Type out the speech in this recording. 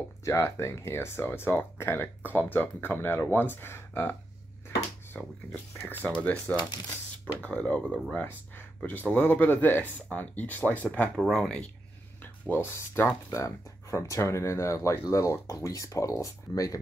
Jar thing here, so it's all kind of clumped up and coming out at once. So we can just pick some of this up and sprinkle it over the rest. But just a little bit of this on each slice of pepperoni will stop them from turning into like little grease puddles, make them